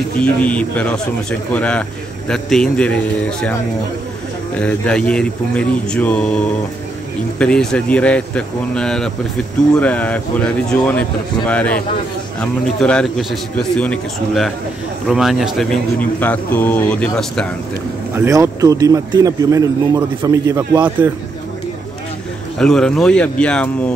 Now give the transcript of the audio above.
Positivi, però insomma c'è ancora da attendere, siamo da ieri pomeriggio in presa diretta con la prefettura, con la regione, per provare a monitorare questa situazione che sulla Romagna sta avendo un impatto devastante. Alle 8 di mattina più o meno il numero di famiglie evacuate? Allora, noi abbiamo